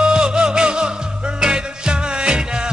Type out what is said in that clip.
Rise and shine now.